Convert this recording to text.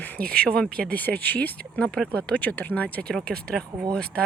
Якщо вам 56, наприклад, то 14 років страхового стажу.